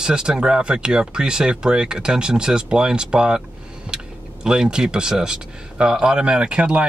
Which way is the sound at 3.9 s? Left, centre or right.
Right.